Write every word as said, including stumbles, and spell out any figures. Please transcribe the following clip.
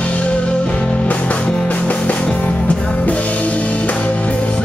Now, baby, if it's